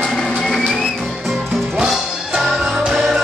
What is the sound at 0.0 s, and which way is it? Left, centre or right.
Music, centre.